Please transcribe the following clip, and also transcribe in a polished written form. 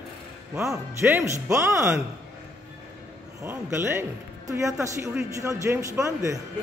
Wow, James Bond! Oh, galing. Ito yata si original James Bond eh.